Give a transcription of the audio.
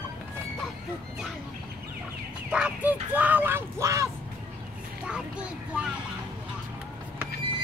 Что ты делаешь? Что ты делаешь? Что ты делаешь?